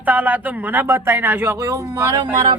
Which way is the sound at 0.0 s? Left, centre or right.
Centre.